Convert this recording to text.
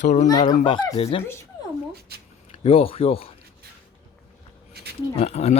Torunlarım bak dedim. Sıkışmıyor mu? Yok yok. Mina. Ana.